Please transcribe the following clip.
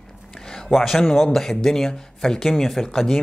وعشان نوضح الدنيا، فالكيمياء في القديم.